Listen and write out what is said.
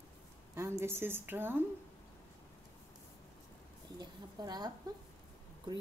And this is drum. यहाँ पर आप।